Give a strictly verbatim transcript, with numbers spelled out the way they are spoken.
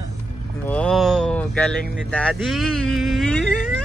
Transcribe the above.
Wow, galing ni Daddy.